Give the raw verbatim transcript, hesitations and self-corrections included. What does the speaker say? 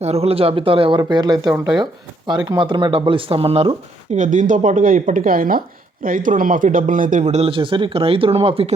అర్హుల జాబితాలో ఎవరి పేర్లు అయితే ఉంటాయో వారికి మాత్రమే డబ్బులు ఇస్తామన్నారు. ఇక దీంతో పాటుగా ఇప్పటికే ఆయన రైతు రుణమాఫీ డబ్బులను అయితే విడుదల చేశారు. ఇక రైతు రుణమాఫీ.